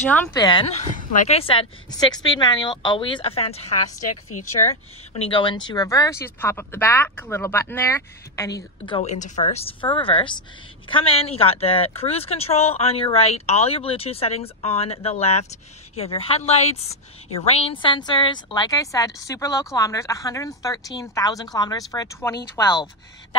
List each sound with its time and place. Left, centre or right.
0.1 s speech: centre
4.1 s a woman's voice: left
5.1 s speech: centre